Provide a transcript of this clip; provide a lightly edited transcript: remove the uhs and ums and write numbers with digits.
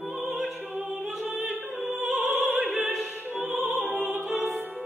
О чем же я еще?